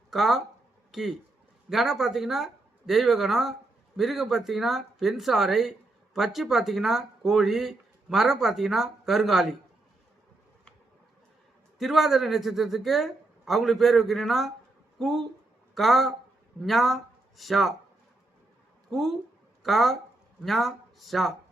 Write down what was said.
கா, கி. கணம் பார்த்தீங்கன்னா தெய்வ கணம். மிருகம் பார்த்தீங்கன்னா பெண் சாரை. பச்சை பார்த்தீங்கன்னா கோழி. மரம் பார்த்தீங்கன்னா கருங்காலி. திருவாதிரை நட்சத்திரத்துக்கு அவங்களுக்கு பேர் வைக்கணும்னா கு, கா, ஞா, ஷா. கு, கா, ஞா, ஷா.